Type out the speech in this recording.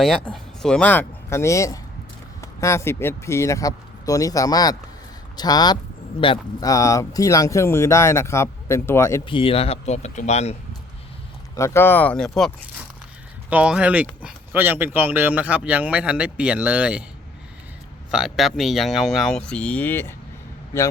อะไรเงี้ย สวยมาก คันนี้ 50 SP นะครับ ตัวนี้สามารถ ชาร์จแบต ที่รางเครื่องมือได้นะครับ เป็นตัว SP นะครับ ตัวปัจจุบัน แล้วก็เนี่ยพวก กรองไฮดรอลิกก็ยังเป็นกรองเดิมนะครับ ยังไม่ทันได้เปลี่ยนเลย สายแป๊บนี่ยังเงาเงาสี ยัง